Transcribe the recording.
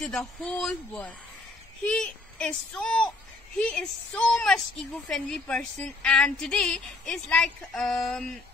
To the whole world. He is so much eco-friendly person, and today is like.